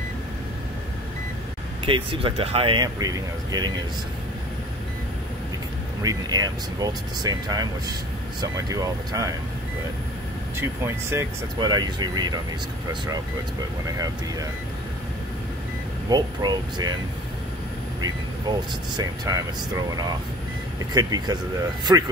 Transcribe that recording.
Okay, it seems like the high amp reading I was getting is I'm reading amps and volts at the same time, which is something I do all the time. But 2.6, that's what I usually read on these compressor outputs. But when I have the volt probes in, reading the volts at the same time, it's throwing off. It could be because of the frequency.